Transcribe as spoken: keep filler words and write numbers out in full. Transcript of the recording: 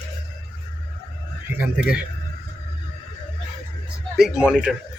এখান থেকে big monitor.